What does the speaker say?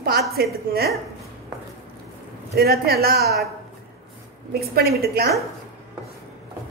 பார்த்து சேர்த்துக்குங்க. இது எல்லாத்தையும் நல்லா மிக்ஸ் பண்ணி விட்டுக்கலாம்.